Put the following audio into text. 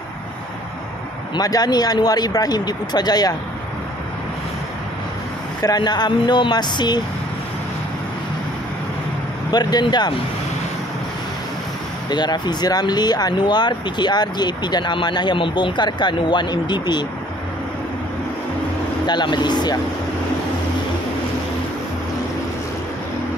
Madani Anwar Ibrahim di Putrajaya. Kerana UMNO masih berdendam dengan Rafizi Ramli, Anwar, PKR, DAP dan Amanah yang membongkarkan 1MDB dalam Malaysia.